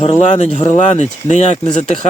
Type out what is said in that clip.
Горланить, горланить, ніяк не затихає.